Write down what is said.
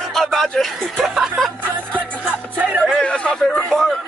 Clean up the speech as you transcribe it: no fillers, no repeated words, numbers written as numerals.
About your. Hey, that's my favorite part.